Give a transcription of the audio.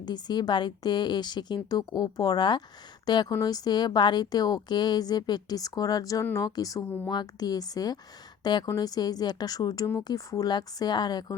দিছি, বাড়িতে এসে কিন্তু ও পড়া। তো এখন হইছে বাড়িতে ওকে এই যে প্র্যাকটিস করার জন্য কিছু হোমওয়ার্ক দিয়েছে। তো এখন হইছে এই যে একটা সূর্যমুখী ফুল আঁকছে, আর এখন।